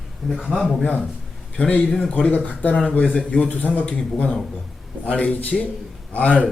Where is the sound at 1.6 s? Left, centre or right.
Left.